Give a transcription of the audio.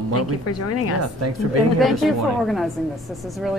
Thank you for joining us. Yeah, thanks for being here this Thank you for morning. organizing this. This is really